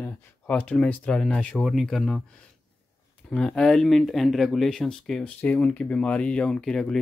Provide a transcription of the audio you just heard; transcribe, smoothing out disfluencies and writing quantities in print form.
Hostel में इस तरह रहना है, शोर नहीं करना। Element and regulations के उससे उनकी बीमारी या उनकी रेगुलेशन।